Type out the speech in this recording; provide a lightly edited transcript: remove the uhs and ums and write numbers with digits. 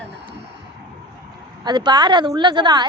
அது பாரு, அது உள்ளக்கு தான்.